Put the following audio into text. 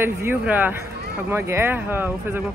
Serviu pra alguma guerra ou fez alguma